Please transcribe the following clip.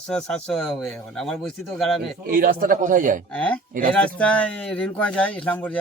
700 হবে এখন আমার বস্তি তো গ্রামে। এই রাস্তাটা কোথায় যায়? হ্যাঁ, এই রাস্তায় রেনকোয়া যায়, ইসলামপুর যায়।